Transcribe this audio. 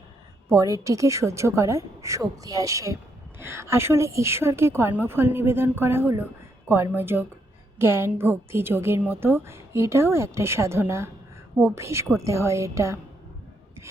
পরেরটিকে সহ্য করার শক্তি আসে। আসলে ঈশ্বরকে কর্মফল নিবেদন করা হলো কর্মযোগ। জ্ঞান ভক্তি যোগের মতো এটাও একটা সাধনা, অভ্যেস করতে হয় এটা।